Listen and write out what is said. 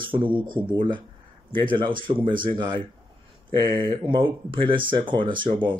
Sifuna ukukhumbula ngendlela osihlukumeze ngayo. Uma uphele sisekhona siyobonga.